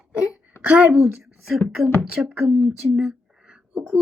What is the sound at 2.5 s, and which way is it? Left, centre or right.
Speech, centre.